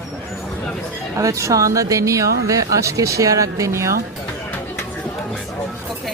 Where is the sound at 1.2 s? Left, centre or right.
Right.